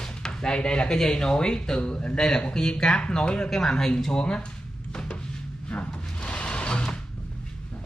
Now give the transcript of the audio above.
Đây là cái dây nối từ đây là có cái dây cáp nối cái màn hình xuống á.